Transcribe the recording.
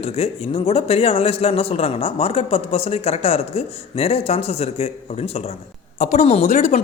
இருக்கு. இன்னும் கூட பெரிய அனலிஸ்ட்லாம் என்ன சொல்கிறாங்கன்னா, மார்க்கெட் 10% கரெக்டாக ஆகிறதுக்கு நிறைய சான்சஸ் இருக்குது அப்படின்னு சொல்கிறாங்க. அப்போ நம்ம முதலீடு.